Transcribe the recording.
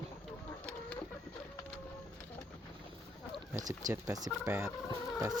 87 88